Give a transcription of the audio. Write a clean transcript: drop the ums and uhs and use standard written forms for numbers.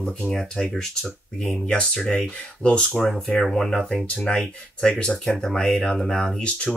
Looking at Tigers took the game yesterday. Low scoring affair, 1-0 tonight. Tigers have Kenta Maeda on the mound. He's 2.